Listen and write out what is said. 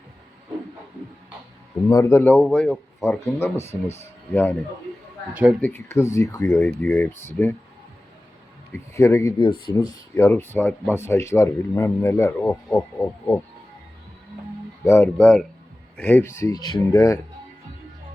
Bunlarda lavabo yok. Farkında mısınız? Yani içerideki kız yıkıyor ediyor hepsini. İki kere gidiyorsunuz, yarım saat masajlar bilmem neler. Oh oh oh oh. Berber hepsi içinde.